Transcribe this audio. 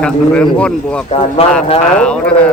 เฉลิมพลบวกกุหลาบขาวนะครับ